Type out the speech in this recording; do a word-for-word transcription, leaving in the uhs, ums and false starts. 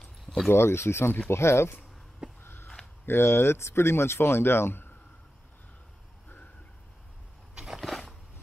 Although obviously some people have. Yeah, it's pretty much falling down.